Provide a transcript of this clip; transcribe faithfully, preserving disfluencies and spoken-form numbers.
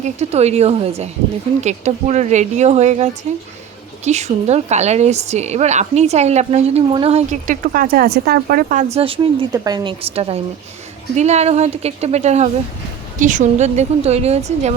কেকটা তৈরিও হয়ে যায়। দেখুন কেকটা পুরো রেডিও হয়ে গেছে, কি সুন্দর কালার এসছে। এবার আপনি চাইলে, আপনার যদি মনে হয় কেকটা একটু কাঁচা আছে, তারপরে পাঁচ দশ মিনিট দিতে পারেন এক্সট্রা টাইমে, দিলে আরও হয়তো কেকটা বেটার হবে। কি সুন্দর দেখুন তৈরি হয়েছে। যেমন।